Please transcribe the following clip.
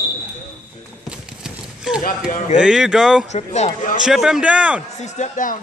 There you go. Trip down. Chip him down. See, step down.